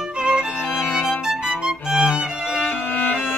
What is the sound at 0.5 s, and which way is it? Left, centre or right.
Violin, left.